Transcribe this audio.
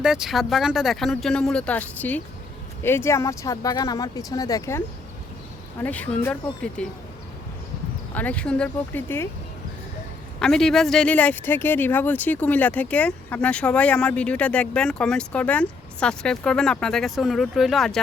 ছাদ বাগানটা দেখানোর জন্য মূলত আসছি। এই যে আমার ছাদ বাগান, আমার পিছনে দেখেন অনেক সুন্দর প্রকৃতি, অনেক সুন্দর প্রকৃতি। আমি রিভাস ডেইলি লাইফ থেকে রিভা বলছি, কুমিল্লা থেকে। আপনারা সবাই আমার ভিডিওটা দেখবেন, কমেন্টস করবেন, সাবস্ক্রাইব করবেন, আপনাদের কাছে অনুরোধ রইল। আর